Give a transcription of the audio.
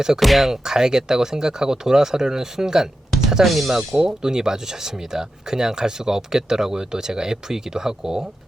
그래서 그냥 가야겠다고 생각하고 돌아서려는 순간 사장님하고 눈이 마주쳤습니다. 그냥 갈 수가 없겠더라고요. 또 제가 F이기도 하고.